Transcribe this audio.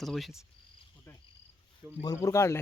पैसेच भरपूर काढलाय.